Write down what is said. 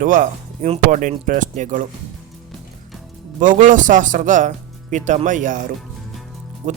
Important ಪ್ರಶ್ನೆಗಳು. ಭೂಗೋಳಶಾಸ್ತ್ರದ ಪಿತಾಮಹ ಯಾರು?